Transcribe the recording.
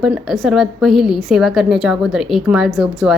पण सर्वात पहिली सेवा करण्याच्या अगोदर एक माळ जप जो